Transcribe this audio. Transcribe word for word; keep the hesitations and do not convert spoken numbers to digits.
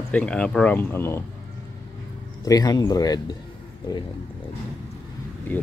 Starting uh, from ano three hundred. three hundred.